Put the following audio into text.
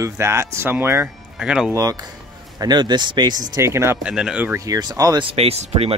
Move that somewhere. I gotta look. I know this space is taken up, and then over here, so all this space is pretty much